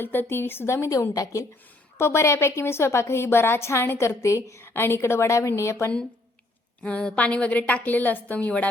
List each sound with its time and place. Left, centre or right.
0.0 s speech: left
1.1 s a woman's voice: left
2.0 s a woman's voice: left
4.7 s a woman's voice: left
6.8 s a woman's voice: centre